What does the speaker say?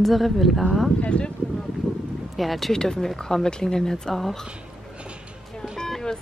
Unsere Villa. Ja, natürlich dürfen wir kommen. Wir klingeln jetzt auch.